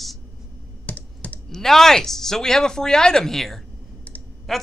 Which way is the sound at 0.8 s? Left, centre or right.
Left.